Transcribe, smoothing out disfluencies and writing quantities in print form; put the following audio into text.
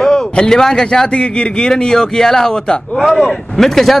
Xildhibaanka shaatiga giirgiiran iyo ookiyaalaha wata. Midka.